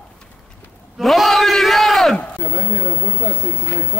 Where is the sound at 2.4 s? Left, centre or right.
Right.